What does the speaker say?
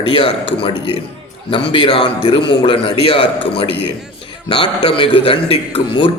அடியார்க்கும் அடியேன். நம்பிரான் திருமூலன் அடியார்க்கும் அடியேன். நாட்டமிகு தண்டிக்கும்.